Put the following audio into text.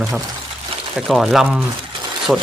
นะครับ แต่ก่อนลำสด